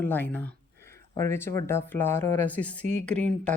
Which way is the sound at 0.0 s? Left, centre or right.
Centre.